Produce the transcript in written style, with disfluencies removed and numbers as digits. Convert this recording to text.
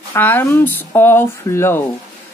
Arms of love.